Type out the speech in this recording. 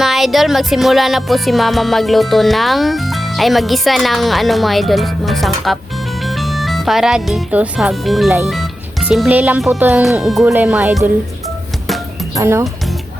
Mga idol, magsimula na po si mama magluto ng, ay magisa ng ano mga idol, mga sangkap para dito sa gulay. Simple lang po to yung gulay mga idol. Ano?